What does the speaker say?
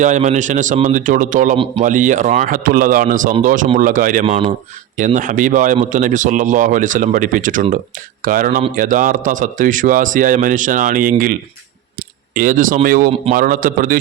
മനുഷ്യനെ സംബന്ധിച്ചിടത്തോളം വലിയ റാഹത്തുള്ളതാണ്, സന്തോഷമുള്ള കാര്യമാണ് എന്ന് ഹബീബായ മുത്തുനബി സല്ലല്ലാഹു അലൈഹി വസല്ലം പഠിപ്പിച്ചിട്ടുണ്ട്. കാരണം യഥാർത്ഥ സത്യവിശ്വാസിയായ മനുഷ്യനാണ് എങ്കിൽ ഏതു സമയവും മരണത്തെ.